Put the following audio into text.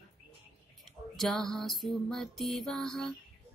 जहाँ सुमति वहाँ।